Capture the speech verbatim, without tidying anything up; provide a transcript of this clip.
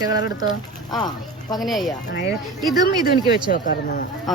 Colour എടുത്തോ. ആ, അപ്പൊ അങ്ങനെയാ. അങ്ങനെ ഇതും ഇതും എനിക്ക് വെച്ച് നോക്കാറുന്നു.